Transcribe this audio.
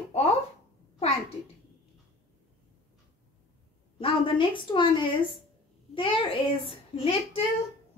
Of quantity. Now the next one is there is little